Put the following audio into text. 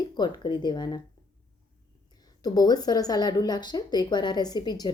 Cut કરી દેવાના. તો બહુ જ સરસ આ લાડુ લાગશે. તો એકવાર આ રેસીપી.